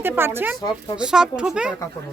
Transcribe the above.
পারছেন, সফট হবে।